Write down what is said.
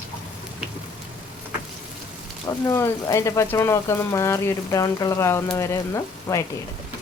ഒന്ന് അതിന്റെ പച്ചമണമൊക്കെ ഒന്ന് മാറി ഒരു ബ്രൗൺ കളറാവുന്ന വരെ ഒന്ന് വഴറ്റിയെടുക്കാം.